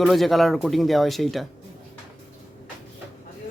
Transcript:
হলো যে colour coating দেওয়া হয় সেইটা।